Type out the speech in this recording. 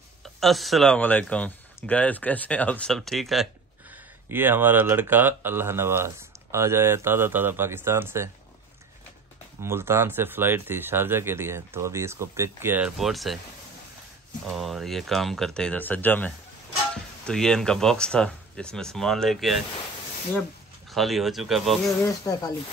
अस्सलाम वालेकुम गाइस, कैसे हैं आप सब? ठीक है। ये हमारा लड़का अल्लाह नवाज आज आया ताज़ा ताज़ा पाकिस्तान से, मुल्तान से फ़्लाइट थी शारजा के लिए, तो अभी इसको पिक किया एयरपोर्ट से और ये काम करते इधर सज्जा में। तो ये इनका बॉक्स था जिसमें सामान लेके आए, ये खाली हो चुका है बॉक्स, ये वेस्ट है खाली।